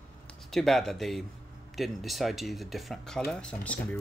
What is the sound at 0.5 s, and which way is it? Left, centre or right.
Speech, centre.